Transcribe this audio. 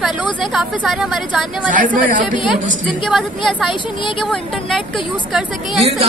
Fellows हैं, काफ़ी सारे हमारे जानने वाले ऐसे बच्चे भी हैं जिनके पास इतनी आसाइश नहीं है कि वो इंटरनेट का यूज़ कर सकें या।